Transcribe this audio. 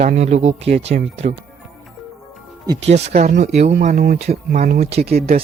સ્થાનીય લોકો કહે છે મિત્રો. ઇતિહાસકારનું એવું માનવું છે કે 10.